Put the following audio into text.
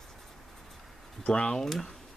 Brown.